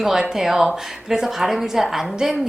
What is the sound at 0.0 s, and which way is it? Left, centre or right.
Speech, centre.